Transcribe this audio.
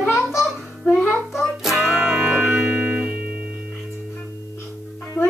We're at the.